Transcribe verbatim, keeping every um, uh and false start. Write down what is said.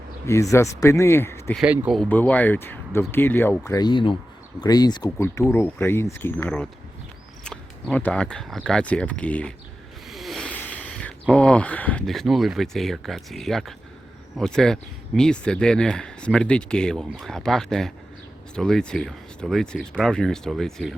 І за спини тихенько убивають довкілля, Україну, українську культуру, український народ. Отак, акація в Києві. О, дихнули би цієї акації. Як оце місце, де не смердить Києвом, а пахне столицею, столицею, справжньою столицею.